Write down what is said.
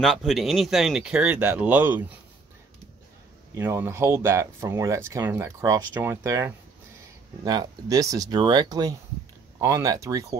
Not put anything to carry that load, you know, and to hold that from where that's coming from, that cross joint there. Now this is directly on that 3/4.